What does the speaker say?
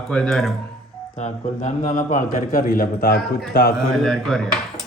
താക്കോൽദാനം. താക്കോൽദാനം എന്ന് പറഞ്ഞപ്പോ ആൾക്കാർക്ക് അറിയില്ല. അപ്പൊ താക്കോൽ എല്ലാവർക്കും അറിയാം.